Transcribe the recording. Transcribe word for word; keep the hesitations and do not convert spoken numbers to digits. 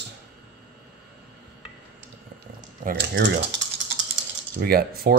Okay, here we go. So we got four.